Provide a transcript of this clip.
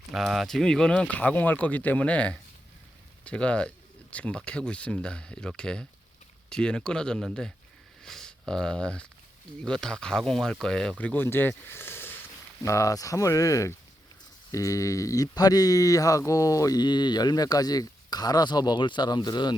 지금 이거는 가공할 거기 때문에 제가 지금 막 캐고 있습니다. 이렇게 뒤에는 끊어졌는데 이거 다 가공할 거예요. 그리고 이제 삼을 이 이파리하고 이 열매까지 갈아서 먹을 사람들은.